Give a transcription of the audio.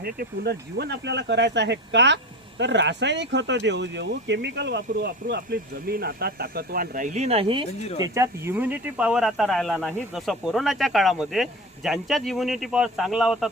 आहे ते पुनर्जीवन आपल्याला करायचं आहे का? तर रासायनिक खतं देऊ देऊ, केमिकल वापरू वापरू आपली जमीन आता ताकदवान राहिली नाही, त्याच्यात इम्युनिटी पॉवर आता राहिला नाही. जसं कोरोनाच्या काळामध्ये ज्यांच्यात इम्युनिटी पॉवर चांगला होता.